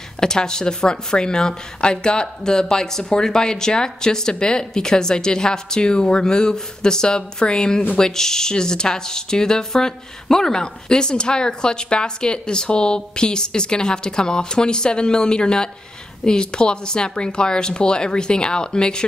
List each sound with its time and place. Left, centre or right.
0.2 s a woman's voice: centre